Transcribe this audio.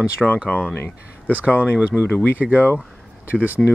Strong colony. This colony was moved a week ago to this new